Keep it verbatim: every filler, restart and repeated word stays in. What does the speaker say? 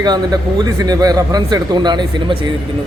രജനീകാന്തിന്റെ കൂലി cinema reference എടുത്തുകൊണ്ടാണ് ഈ cinema ചെയ്തിരിക്കുന്നത്.